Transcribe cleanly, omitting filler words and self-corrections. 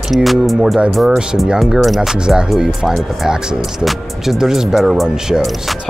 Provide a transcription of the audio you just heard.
You more diverse and younger, and that's exactly what you find at the PAXs. They're just better run shows.